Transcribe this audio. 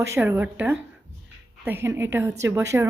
বসার ঘরটা দেখেন, এটা হচ্ছে বসার।